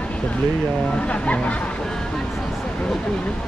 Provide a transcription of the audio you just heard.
Tablea. Ayan.